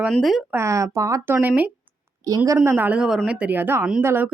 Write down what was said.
வந்து பார்த்தோன்னே எங்கேருந்து அந்த அழுகை வரும்னே தெரியாது. அந்த அளவுக்கு.